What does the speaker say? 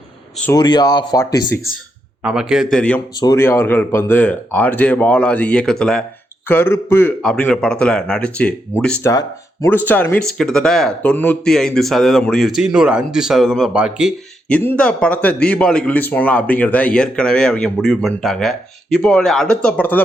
சூர்யா 46 நமக்கே தெரியும். சூர்யா அவர்கள் இப்போ வந்து ஆர்ஜே பாலாஜி இயக்கத்தில் கருப்பு அப்படிங்கிற படத்தில் நடித்து முடிச்சிட்டார். முடிச்சிட்டார் மீன்ஸ் கிட்டத்தட்ட 95% முடிஞ்சிருச்சு. இன்னொரு 5% தான் பாக்கி. இந்த படத்தை தீபாவளிக்கு ரிலீஸ் பண்ணலாம் அப்படிங்கிறத ஏற்கனவே அவங்க முடிவு பண்ணிட்டாங்க. இப்போ அவருடைய அடுத்த படத்தை.